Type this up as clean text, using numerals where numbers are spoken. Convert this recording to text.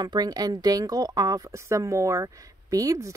Bring and dangle off some more beads.